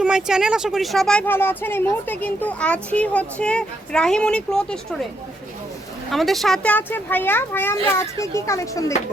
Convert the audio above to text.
My channel. আশা করি সবাই ভালো আছেন। এই মুহূর্তে কিন্তু আছি হচ্ছে রাহিমণি ক্লথ স্টোরে। আমাদের সাথে আছে ভাইয়া। ভাইয়া, আমরা আজকে কি কালেকশন দেখব?